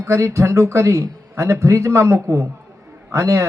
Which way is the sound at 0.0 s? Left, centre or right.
Right.